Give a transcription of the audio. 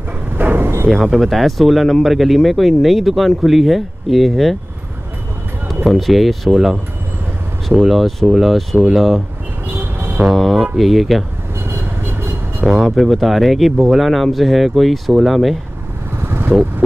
यहाँ पे बताया 16 नंबर गली में कोई नई दुकान खुली है। ये है कौन सी है ये, 16 16 16 16, हाँ यही है क्या। वहाँ पे बता रहे हैं कि भोला नाम से है कोई 16 में, तो।